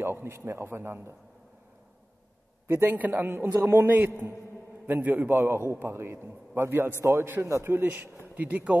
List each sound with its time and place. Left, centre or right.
0.0 s a sound: right
0.5 s a man's voice: right
2.7 s a man's voice: right
8.4 s speech: right